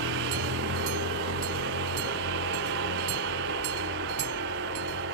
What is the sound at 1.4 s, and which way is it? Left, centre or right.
Train, right.